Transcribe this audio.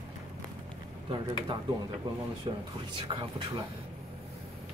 但是这个大洞在官方的渲染图里是看不出来的。